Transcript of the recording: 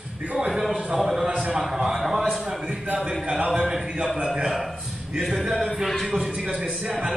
Y como decíamos, esta guapetona se llama Kamada. Kamada es una hembrita del calao de mejilla plateada. Y especial atención, chicos y chicas que sean.